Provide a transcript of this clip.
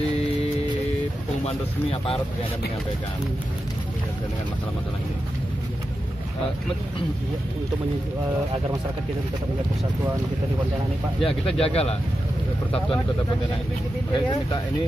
Di pengumuman resmi aparat yang akan menyampaikan dengan masalah-masalah ini. Untuk agar masyarakat kita tetap menjaga persatuan kita di Pontianak ini, Pak. Ya, kita jagalah persatuan di Kota Pontianak ini. Makanya saya minta ini.